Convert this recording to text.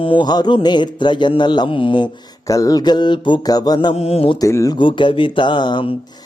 హరునేత్రయనలమ్ము కల్గల్పు కవనమ్ము Telugu Kavitha.